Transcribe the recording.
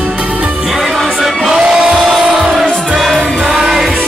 Jij was het mooiste meisje.